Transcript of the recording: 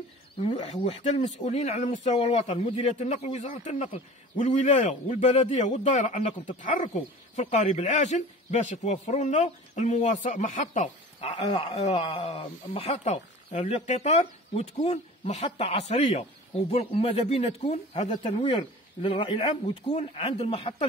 وحتى المسؤولين على مستوى الوطن، مديرية النقل، وزارة النقل، والولاية والبلديه والدائره، انكم تتحركوا في القريب العاجل باش توفروا لنا محطة للقطار، وتكون محطة عصرية، وماذا بينا تكون هذا تنوير للرأي العام، وتكون عند المحطة.